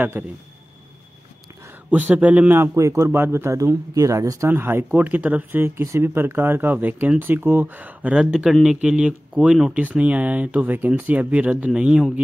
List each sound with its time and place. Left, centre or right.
0.2 s speech: right
1.9 s speech: right
2.7 s speech: right
3.1 s speech: right
3.5 s speech: right
4.5 s speech: right
4.9 s speech: right
5.6 s speech: right; by 9.8 s centre
9.8 s speech: right